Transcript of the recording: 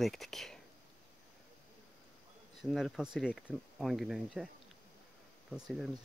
Ektik. Şunları fasulye ektim 10 gün önce. Fasulyelerimiz.